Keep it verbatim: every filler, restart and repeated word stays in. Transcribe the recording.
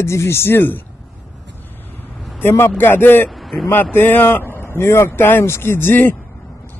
Difisil. E m ap gade maten New York Times ki di.